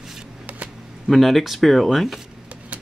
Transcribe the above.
Magnetic Spirit Link.